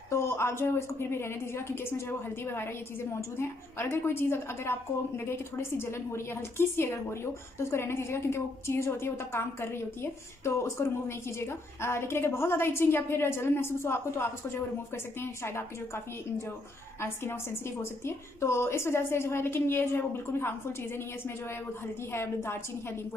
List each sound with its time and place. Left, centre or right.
0.1 s a woman's voice: left
15.4 s a woman's voice: left
22.1 s a woman's voice: left